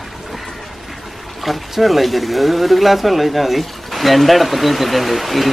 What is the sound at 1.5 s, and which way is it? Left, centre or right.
Speech, centre.